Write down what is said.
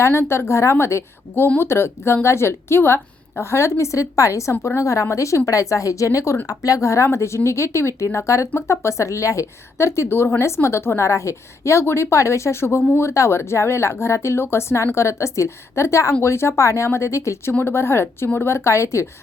त्यानंतर घरामध्ये गोमूत्र, गंगाजल किंवा हळद मिश्रित पाणी संपूर्ण घरामध्ये शिंपडायचं आहे, जेणेकरून आपल्या घरामध्ये जी निगेटिव्हिटी, नकारात्मकता पसरलेली आहे तर ती दूर होण्यास मदत होणार आहे. या गुढीपाडव्याच्या शुभमुहूर्तावर ज्यावेळेला घरातील लोक स्नान करत असतील तर त्या आंघोळीच्या पाण्यामध्ये देखील चिमूटभर हळद, चिमूटभर काळे तीळ.